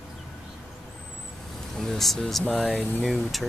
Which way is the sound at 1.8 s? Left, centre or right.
Centre.